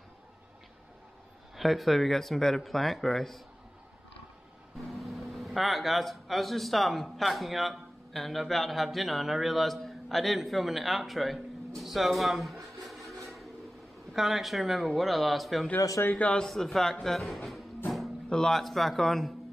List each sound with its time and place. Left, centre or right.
1.6 s speech: centre
4.7 s speech: centre
16.1 s a man's voice: left
16.3 s a man's voice: centre
17.8 s a sound: centre
18.3 s speech: centre